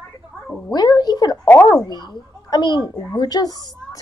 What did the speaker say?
Where even are we? I mean, we're just